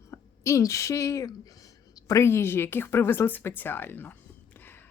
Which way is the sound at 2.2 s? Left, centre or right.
Left.